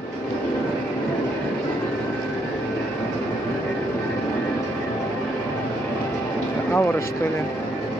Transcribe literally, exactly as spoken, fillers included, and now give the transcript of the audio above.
Аура, что ли?